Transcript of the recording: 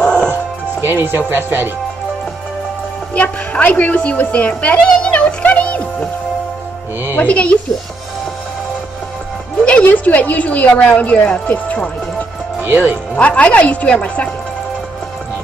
This game is so frustrating. Yep, I agree with you with that, but you know, it's kind of easy. Yeah. Once you get used to it. You get used to it usually around your fifth try. Really? I got used to it on my second.